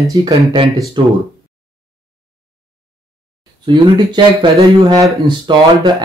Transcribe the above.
LG ContentStore. So you need to check whether you have installed the